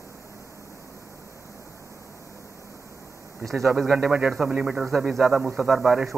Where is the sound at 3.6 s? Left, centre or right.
Centre.